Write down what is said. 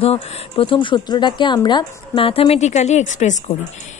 প্রথম সূত্রটাকে আমরা mathematically express করি।